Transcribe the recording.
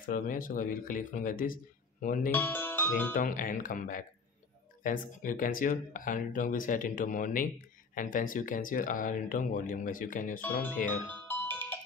From here, so I will click on this morning ringtone and come back. Friends, you can see your ringtone will set into morning, and friends, you can see your ringtone volume guys, you can use from here.